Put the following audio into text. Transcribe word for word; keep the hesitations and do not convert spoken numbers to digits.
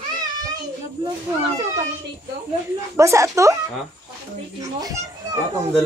Basa to? Ha? Atong.